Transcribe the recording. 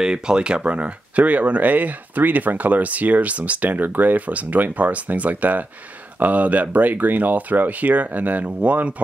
A Polycap runner. So here we got runner A, three different colors here, just some standard gray for some joint parts, things like that. That bright green all throughout here, and then one